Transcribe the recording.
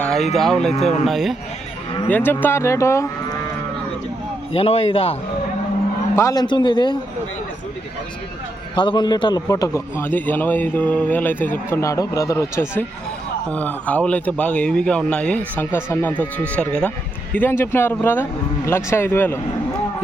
ఐదు ఆవులు అయితే ఉన్నాయి. ఏం చెప్తారు రేటు? 85? పాలు ఎంత ఉంది ఇది? 11 లీటర్లు పూటకు. అది 85,000 అయితే చెప్తున్నాడు బ్రదర్ వచ్చేసి. ఆవులు అయితే బాగా హెవీగా ఉన్నాయి. సంకా సన్న అంతా చూశారు కదా. ఇదేం చెప్పినారు బ్రదర్? 1,05,000.